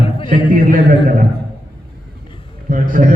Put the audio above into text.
ಶಕ್ತಿ ಇರ್ಲೇಬೇಕಲ್ಲ.